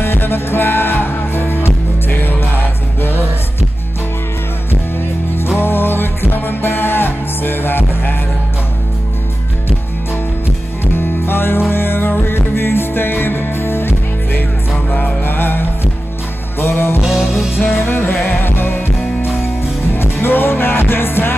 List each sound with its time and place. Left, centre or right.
0.0 s music: left
5.6 s music: left
11.0 s music: left
17.0 s music: centre
17.6 s music: left